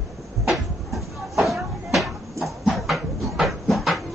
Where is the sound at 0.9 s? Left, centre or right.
Centre.